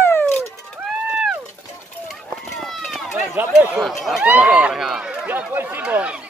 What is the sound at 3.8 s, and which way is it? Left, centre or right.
Speech, centre.